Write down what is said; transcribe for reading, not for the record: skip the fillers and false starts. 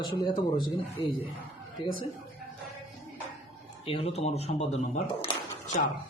আসলে এত বড় হয়েছে কিনা, এই যে, ঠিক আছে। এই হলো তোমার সম্পাদ্য নম্বর 4।